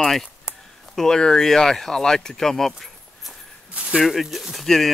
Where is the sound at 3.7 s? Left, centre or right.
Centre.